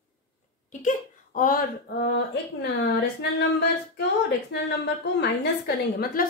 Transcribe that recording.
ठीक है। और एक रेशनल नंबर को माइनस करेंगे, मतलब।